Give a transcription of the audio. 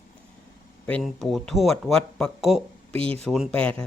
เป็นปู่ทวดวัดปะโกะปี08ครับ